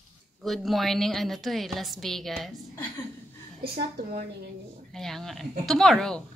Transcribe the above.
Good morning, ano to eh, Las Vegas. It's not the morning anymore. Kaya nga eh. Tomorrow.